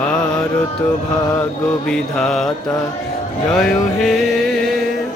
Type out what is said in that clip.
ভারত ভাগ্য বিধাতা জয় হে।